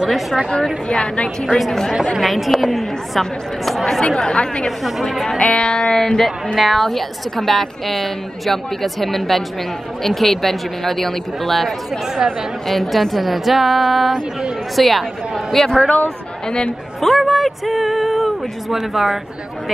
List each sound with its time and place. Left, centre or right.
0.8 s speech: left
2.1 s a woman's voice: centre
4.0 s speech: centre
4.6 s a woman's voice: centre
5.4 s speech: left
5.9 s a woman's voice: centre
12.2 s speech: centre
12.6 s a woman's voice: centre
15.6 s speech: centre
17.0 s a woman's voice: centre